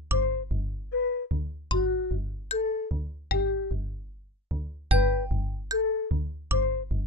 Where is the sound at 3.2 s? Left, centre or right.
Left.